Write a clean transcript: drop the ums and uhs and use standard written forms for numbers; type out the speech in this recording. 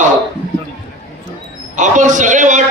आहोत. आपण सगळे वाट.